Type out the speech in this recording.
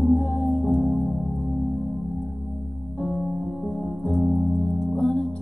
Wanna.